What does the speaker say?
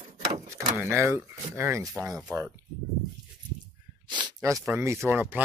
It's coming out. Everything's falling apart. That's from me throwing a plank.